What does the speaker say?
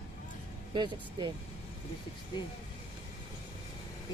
360. 360.